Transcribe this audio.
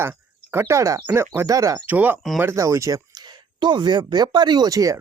ઘટાડા અને વધારા જોવા મળતા હોય છે. તો વેપારીઓ છે.